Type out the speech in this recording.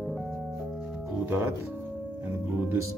Glue that and glue this.